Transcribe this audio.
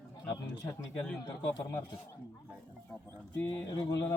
आपण छाटणी केल्यानंतर कॉपर मारतो, ती रेग्युलर.